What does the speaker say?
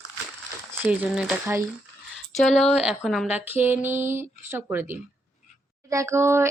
সেই জন্য এটা খাই। চলো এখন আমরা খেয়ে নিই, স্টপ করে দিই। দেখো।